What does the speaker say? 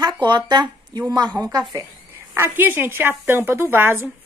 Terracota e o marrom café. Aqui, gente, é a tampa do vaso.